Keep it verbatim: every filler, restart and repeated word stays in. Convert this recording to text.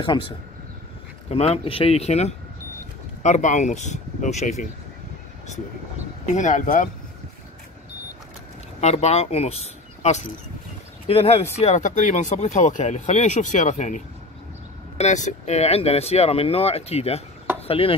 خمسة، تمام. نشيك هنا أربعة ونص لو شايفين، هنا على الباب أربعة ونص أصلي. إذا هذه السيارة تقريبا صبغتها وكالة. خلينا نشوف سيارة ثانية. عندنا سيارة من نوع تيدا، خلينا.